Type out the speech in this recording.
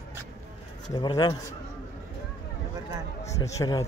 Dobar dan. Dobar dan. Srećan.